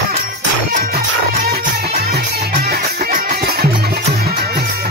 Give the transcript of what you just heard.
(no speech)